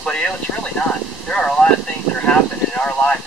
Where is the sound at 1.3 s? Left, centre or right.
Centre.